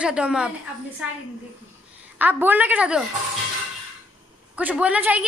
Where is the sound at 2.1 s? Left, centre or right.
Centre.